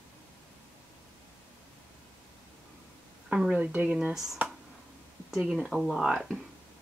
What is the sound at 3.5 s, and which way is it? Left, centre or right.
Speech, right.